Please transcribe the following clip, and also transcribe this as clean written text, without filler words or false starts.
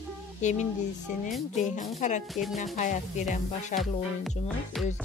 Yemin dizisinin Reyhan karakterine hayat veren başarılı oyuncumuz Özge.